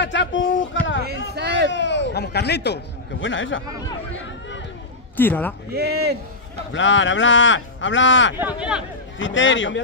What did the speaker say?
Chapu, búscala. Vamos, Carlitos. Qué buena esa. Tírala. Bien. Hablar, hablar, hablar. Criterio.